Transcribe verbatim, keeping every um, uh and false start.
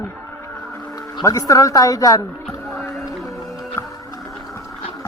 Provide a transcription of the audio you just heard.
Mag-stroll tayo dyan.